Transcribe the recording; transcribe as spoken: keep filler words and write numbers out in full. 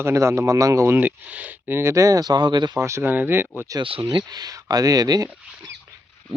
అనేది అంత మందంగా ఉంది. దీనికైతే సాహోకి అయితే ఫాస్ట్గా అనేది వచ్చేస్తుంది. అదే అది.